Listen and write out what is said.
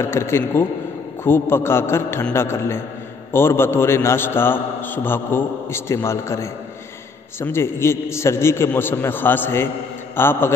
करके इनको खूब पकाकर ठंडा कर लें और बतौर नाश्ता सुबह को इस्तेमाल करें। समझे, ये सर्दी के मौसम में ख़ास है। आप अगर।